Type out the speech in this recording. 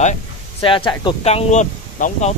Đấy, xe chạy cực căng luôn, đóng cao.